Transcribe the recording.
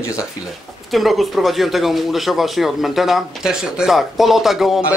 Za chwilę. W tym roku sprowadziłem tego Udeszowa właśnie od Mentena. Też, to jest... Tak, polota gołąbek.